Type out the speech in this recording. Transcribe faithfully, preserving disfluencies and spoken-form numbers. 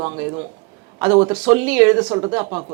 எதுவும் அதை ஒருத்தர் சொல்லி எழுத சொல்கிறது அப்பாவுக்கு.